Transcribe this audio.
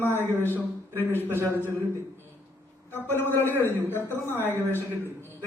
നായകവേഷം രമേശ് പിഷാരടിച്ചേട്ടന് കിട്ടി? കപ്പൽ മുതലാളി കഴിഞ്ഞു, എത്ര നായകവേഷം കിട്ടി?